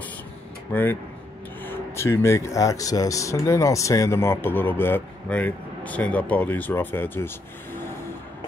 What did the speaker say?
Right, to make access, and then I'll sand them up a little bit, right? Sand up all these rough edges.